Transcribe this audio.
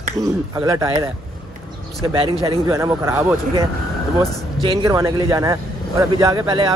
अगला टायर है उसके बैरिंग शैरिंग जो है ना वो ख़राब हो चुके हैं, तो वो चेंज करवाने के लिए जाना है। और अभी जाके पहले।